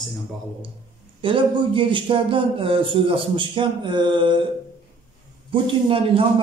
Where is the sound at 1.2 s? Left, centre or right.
Right.